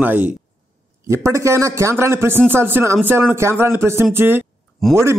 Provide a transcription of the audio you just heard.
ఇప్పటికైనా కేంద్రాన్ని ప్రశ్నించాల్సిన అంశాలను కేంద్రాన్ని ప్రశ్నించి మోడీ.